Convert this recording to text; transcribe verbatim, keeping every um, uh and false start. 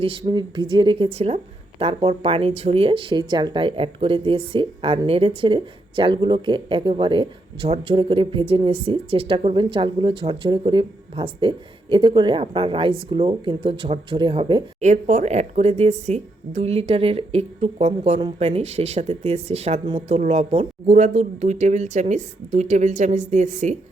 তিরিশ মিনিট ভিজিয়ে রেখেছিলাম, তারপর পানি ঝরিয়ে সেই চালটাই অ্যাড করে দিয়েছি আর নেড়ে ছেড়ে চালগুলোকে একেবারে ঝরঝরে করে ভেজে নিয়েছি। চেষ্টা করবেন চালগুলো ঝরঝরে করে ভাজতে, এতে করে আপনার রাইসগুলো কিন্তু ঝরঝরে হবে। এরপর অ্যাড করে দিয়েছি দুই লিটারের একটু কম গরম পানি, সেই সাথে দিয়েছি স্বাদ মতো লবণ, গুঁড়া দুধ দুই টেবিল চামচ, দুই টেবিল চামচ দিয়েছি।